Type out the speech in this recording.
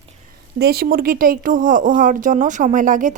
দেশি মুরগিটা একটু হওয়ার জন্য সময় লাগে।